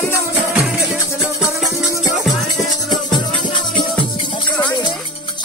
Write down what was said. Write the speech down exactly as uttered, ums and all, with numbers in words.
పర్వన్నములు.